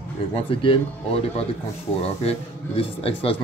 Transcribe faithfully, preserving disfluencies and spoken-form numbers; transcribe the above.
And once again, all about the control, okay? So this is exercise.